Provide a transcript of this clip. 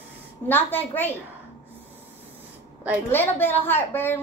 Not that great. Like a little bit of heartburn.